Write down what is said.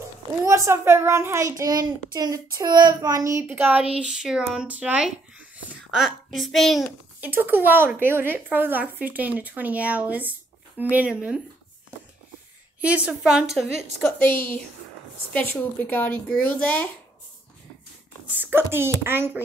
What's up everyone, how you doing? Doing a tour of my new Bugatti Chiron today. It took a while to build it, probably like 15 to 20 hours minimum. Here's the front of it. It's got the special Bugatti grille there. It's got the angry